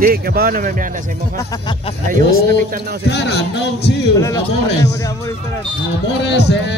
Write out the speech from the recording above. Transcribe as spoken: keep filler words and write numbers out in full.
Di, kabaw na may miyana sa imo ha. Ayos na mig tanaw sa imo. Tara, no two, Amores. Amores.